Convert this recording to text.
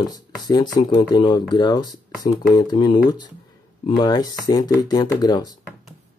159 graus, 50 minutos, mais 180 graus.